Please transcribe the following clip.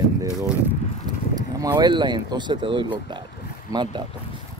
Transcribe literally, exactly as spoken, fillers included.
Vendedor. Vamos a verla y entonces te doy los datos, más datos.